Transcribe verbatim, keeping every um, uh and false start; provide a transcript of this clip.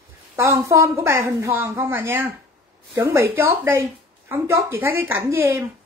Toàn form của bà Hình Hoàng không à nha. Chuẩn bị chốt đi. Không chốt chị thấy cái cảnh với em.